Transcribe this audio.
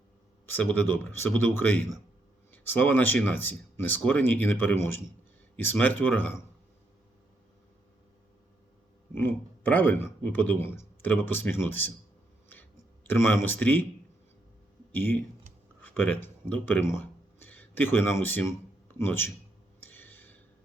Все буде добре, все буде Україна. Слава нашій нації, нескореній і непереможній, і смерть ворогам. Ну, правильно, ви подумали, треба посміхнутися. Тримаємо стрій і вперед до перемоги. Тихої нам усім ночі.